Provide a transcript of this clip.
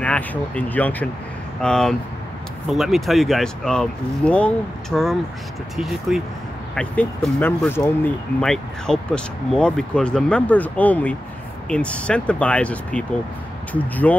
National injunction. But let me tell you guys, long-term, strategically, I think the members only might help us more because the members only incentivizes people to join.